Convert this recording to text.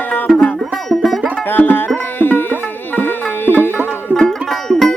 কালা রে।